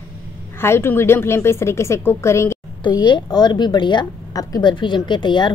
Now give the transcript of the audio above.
High to medium flame पे इस तरीके से कुक करेंगे तो ये और भी बढ़िया आपकी बर्फ़ी जम के तैयार।